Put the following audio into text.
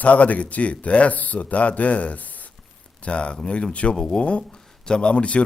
4가 되겠지. 됐어, 다 됐어. 자, 그럼 여기 좀 지워보고. 자, 마무리 지으러.